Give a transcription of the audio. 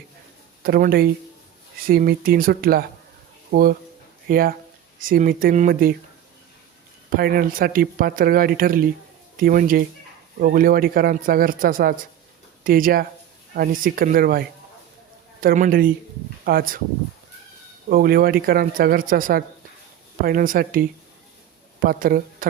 तर मंडळी, सेमी 3 सुटला व या सेमी 3मध्ये फायनलसाठी पात्र गाडी ठरली ती म्हणजे ओगलेवाडीकरांचा घरचा साज तेजा आणि सिकंदरभाई. तर मंडळी, आज ओगलेवाडीकरांचा घरचा साज फायनलसाठी पात्र.